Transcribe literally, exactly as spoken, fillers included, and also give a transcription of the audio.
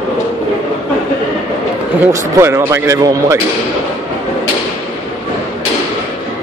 What's the point of making everyone wait?